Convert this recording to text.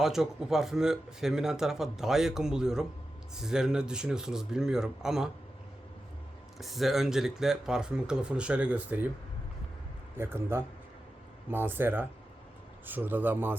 Daha çok bu parfümü feminen tarafa daha yakın buluyorum. Sizler ne düşünüyorsunuz bilmiyorum ama size öncelikle parfümün kılıfını şöyle göstereyim. Yakından. Mancera. Şurada da.